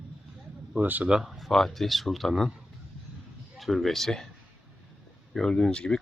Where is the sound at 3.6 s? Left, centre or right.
Centre.